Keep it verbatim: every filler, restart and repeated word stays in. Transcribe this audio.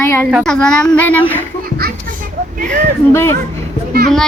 Geldik. Kazanan benim. Bu- Buna.